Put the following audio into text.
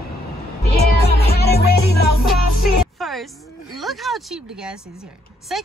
Yeah, I'm hot and ready, no soft shit. First, look how cheap the gas is here.